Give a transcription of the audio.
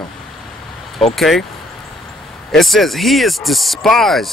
Okay? It says, he is despised.